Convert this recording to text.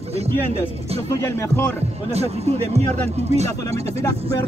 ¿Entiendes? Yo soy el mejor. Con esa actitud de mierda en tu vida solamente serás perdido.